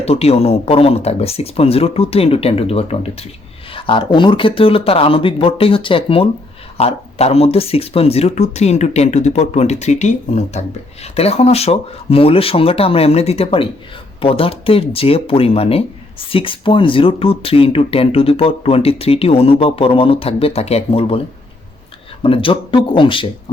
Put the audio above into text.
এতটি অণু পরমাণু থাকবে, 6.023 into 10 to the power 23। আর অণুর ক্ষেত্রে হলো তার আণবিক ভরটাই হচ্ছে 1 মোল, আর তার মধ্যে 6.023 into 10 to the power 23টি অণু থাকবে। তাহলে এখন আসো, মৌলের সংজ্ঞাটা আমরা এমনি দিতে পারি, পদার্থের যে পরিমাণে 6.023 into 10 to the power 23টি অণু বা পরমাণু থাকবে তাকে 1 মোল বলে। মানে যতটুক অংশে।